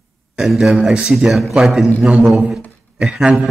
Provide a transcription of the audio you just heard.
And I see there are quite a number of a handful.